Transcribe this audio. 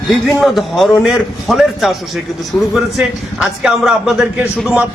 বিভিন্ন ধরনের ফলের চাষও সে কিন্তু শুরু করেছে। আজকে আমরা আপনাদেরকে শুধুমাত্র